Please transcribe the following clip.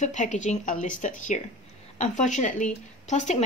Food packaging are listed here. Unfortunately, plastic.